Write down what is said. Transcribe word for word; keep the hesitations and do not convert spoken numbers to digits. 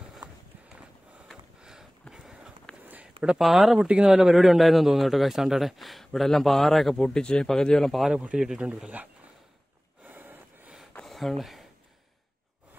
ഇവിടെ പാറ പൊട്ടിക്കുന്ന വല്ല പരിപാടി ഉണ്ടായിരുന്നെന്ന് തോന്നുന്നു കേട്ടോ ഗൈസ്. ആണ്ടടെ ഇവിടെ എല്ലാം പാറയൊക്കെ പൊട്ടിച്ച് പകുതിയോളം പാറ പൊട്ടിച്ചിട്ടിട്ടുണ്ട് ഇവിടെ എല്ലാം. ആണ്ടേ.